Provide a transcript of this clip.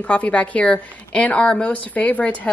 Coffee back here in our most favorite.